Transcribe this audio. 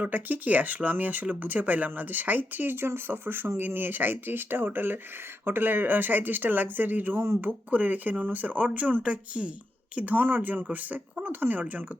ওটা কি কি আসলো আমি আসলে বুঝে পাইলাম না যে ৩৭ জন সফর সঙ্গী নিয়ে ৩৭টা হোটেলের ৩৭টা luxury room book করে রেখে নুনুসের অর্জনটা কি? কি ধন অর্জন করছে? কোনো ধনই অর্জন করতে।